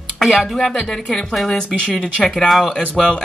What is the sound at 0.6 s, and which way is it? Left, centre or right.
Speech, centre.